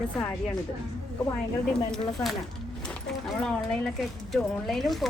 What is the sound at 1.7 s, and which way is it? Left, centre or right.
Speech, centre.